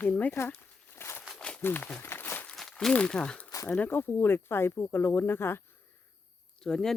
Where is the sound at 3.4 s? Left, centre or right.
Left.